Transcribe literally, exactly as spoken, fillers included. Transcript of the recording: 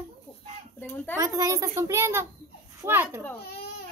¿Cuántos años estás cumpliendo? Cuatro.